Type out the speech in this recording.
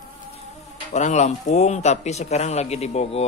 Orang Lampung tapi sekarang lagi di Bogor.